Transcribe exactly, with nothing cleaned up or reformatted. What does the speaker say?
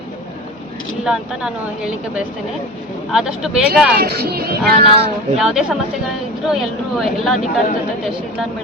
ಇಲ್ಲ ಅಂತ ನಾನು ಹೇಳಲಿಕ್ಕೆ ಬಯಸ್ತೇನೆ. ಆದಷ್ಟು ಬೇಗ ಆ, ನಾವು ಯಾವುದೇ ಸಮಸ್ಯೆಗಳಿದ್ರೂ ಎಲ್ಲರೂ ಎಲ್ಲ ಅಧಿಕಾರಿ ಜೊತೆ, ತಹಶೀಲ್ದಾರ್.